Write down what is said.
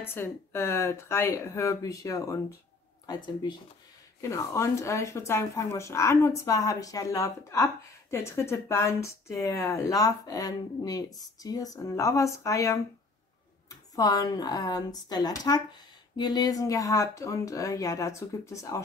Drei Hörbücher und 13 Bücher. Genau, und ich würde sagen, fangen wir schon an. Und zwar habe ich ja Love It Up, der dritte Band der Steers and Lovers Reihe von Stella Tack gelesen gehabt. Und ja, dazu gibt es auch